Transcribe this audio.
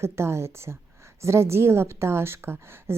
Хитається. Зраділа пташка.